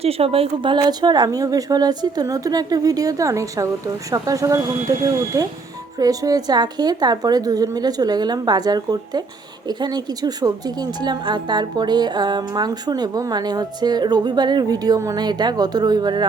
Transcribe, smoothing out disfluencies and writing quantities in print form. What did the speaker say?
সবাই খুব ভালো আছো আর আমিও বেশ ভালো আছি। তো নতুন একটা ভিডিওতে অনেক স্বাগত। সকাল সকাল ঘুম থেকে উঠে ফ্রেশ হয়ে চা খেয়ে তারপরে দুজন মিলে চলে গেলাম বাজার করতে। এখানে কিছু সবজি কিনছিলাম আর তারপরে মাংস নেব, মানে হচ্ছে রবিবারের ভিডিও মনে হয় এটা, গত রবিবারের।